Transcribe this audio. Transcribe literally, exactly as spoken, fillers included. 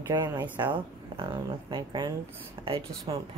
Enjoy myself um, with my friends. I just won't